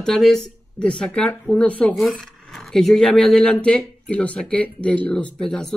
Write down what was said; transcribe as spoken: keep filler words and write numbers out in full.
Tratar es de sacar unos ojos que yo ya me adelanté y los saqué de los pedazos.